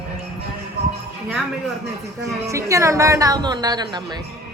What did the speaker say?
ഞാൻ അമ്മയ്ക്ക് പറഞ്ഞു ചിക്കൻ. ചിക്കൻ ഉണ്ടാകണ്ടാവുന്ന ഉണ്ടാക്കണ്ട അമ്മേ.